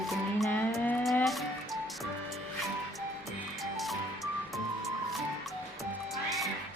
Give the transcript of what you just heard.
ตรงนี้นะ